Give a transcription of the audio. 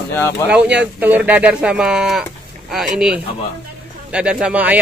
Lauknya telur dadar sama ini. Apa? Dadar sama ayam.